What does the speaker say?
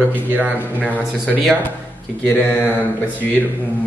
Los que quieran una asesoría, que quieren recibir un